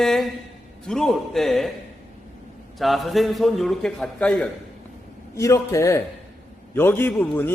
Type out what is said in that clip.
들어올 때, 자, 선생님 손 이렇게 가까이 갈게요. 이렇게 여기 부분이.